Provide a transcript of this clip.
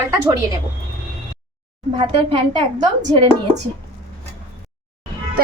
জলটা ঝরিয়ে নেব। ভাতের ফ্যানটা একদম ঝেড়ে নিয়েছি। তো।